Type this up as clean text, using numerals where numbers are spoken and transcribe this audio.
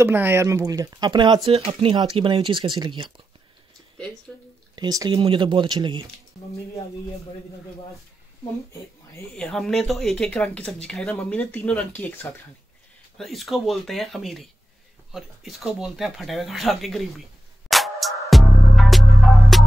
बनाया यार, मैं भूल गया। अपने हाथ से, अपनी हाथ की बनाई हुई चीज़ कैसी लगी आपको? टेस्ट लगी मुझे तो बहुत अच्छी लगी। मम्मी भी आ गई है बड़े दिनों के बाद। मम्मी, हमने तो एक एक रंग की सब्जी खाई ना, मम्मी ने तीनों रंग की एक साथ खानी। इसको बोलते हैं अमीरी और इसको बोलते हैं फटे हुए कपड़ा के गरीबी।